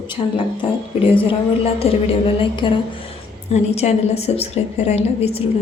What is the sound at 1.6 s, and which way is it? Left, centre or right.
A woman's voice, left.